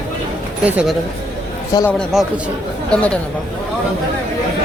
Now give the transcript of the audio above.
કહી શકો તમે. ચાલો, આપણે ભાવ પૂછીએ ટમેટાના ભાવ.